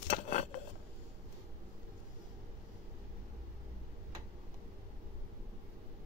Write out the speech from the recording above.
(no speech)